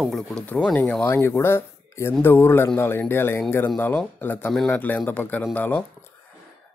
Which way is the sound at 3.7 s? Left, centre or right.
Left.